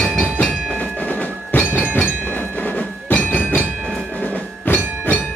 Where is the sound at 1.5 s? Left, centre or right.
Left.